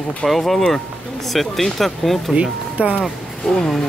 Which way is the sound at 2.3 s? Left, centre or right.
Right.